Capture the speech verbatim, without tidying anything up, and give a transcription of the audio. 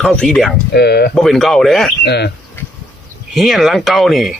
เข้าสีแดง เออ บ่เป็นเก่าเด้ เออ เฮียนหลังเก่านี่